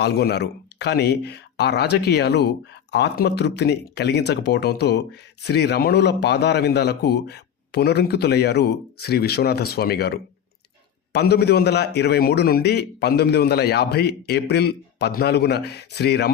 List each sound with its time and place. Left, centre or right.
0.0 s speech: left